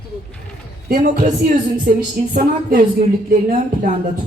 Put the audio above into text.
Demokrasiyi özümsemiş, insan hak ve özgürlüklerini ön planda.